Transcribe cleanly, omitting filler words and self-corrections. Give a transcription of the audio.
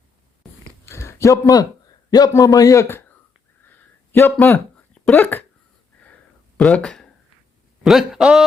Yapma. Yapma manyak. Yapma. Bırak. Bırak. Bırak. Aa!